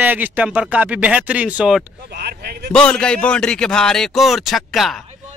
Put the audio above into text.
Leg stump पर काफी बेहतरीन शॉट, बॉल गई बाउंड्री के बाहर, एक और छक्का।